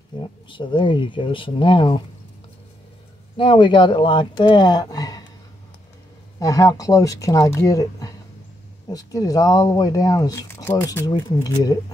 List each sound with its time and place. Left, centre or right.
0.5 s speech: left
3.3 s speech: left
6.4 s speech: centre